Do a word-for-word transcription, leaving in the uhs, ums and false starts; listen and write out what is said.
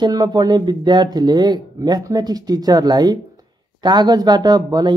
टेनमा पढ्ने विद्यार्थीले म्याथमेटिक्स टिचरलाई कागजबाट बनाइ।